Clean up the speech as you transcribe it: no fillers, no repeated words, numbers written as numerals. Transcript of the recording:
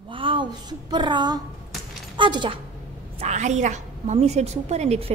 Wow, சூப்பரா. ஆச்சா சாரிரா, mummy said super and it.